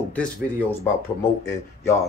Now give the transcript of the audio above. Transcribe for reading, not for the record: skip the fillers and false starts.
This video is about promoting y'all.